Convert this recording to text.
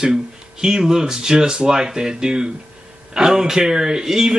He looks just like that dude. I don't care.